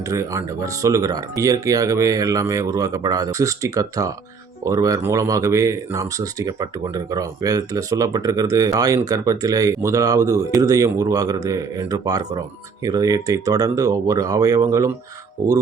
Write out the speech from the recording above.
என்று ஆண்டவர் சொல்லுகிறார். இயற்கையாகவே எல்லாமே உருவாக்கப்படாத சிருஷ்டிகர்த்தா ஒருவர் மூலமாகவே நாம் சிருஷ்டிக்கப்பட்டு கொண்டிருக்கிறோம். வேதத்தில் சொல்லப்பட்டிருக்கிறது, தாயின் கர்ப்பத்திலே முதலாவது இருதயம் உருவாகிறது என்று பார்க்கிறோம். இருதயத்தை தொடர்ந்து ஒவ்வொரு அவயவங்களும்.